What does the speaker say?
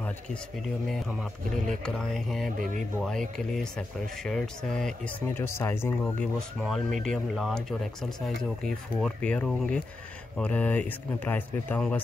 आज की इस वीडियो में हम आपके लिए लेकर आए हैं बेबी बॉय के लिए सेपरेट शर्ट्स हैं। इसमें जो साइजिंग होगी वो small, medium, large और एक्सल साइज़ होगी। 4 पेयर होंगे और इसमें प्राइस भी बताऊंगा।